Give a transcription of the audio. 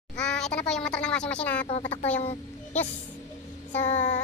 Ito na po yung motor ng washing machine na pumuputok po yung fuse. So,